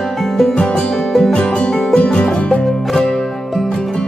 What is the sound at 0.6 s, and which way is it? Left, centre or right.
Music, left.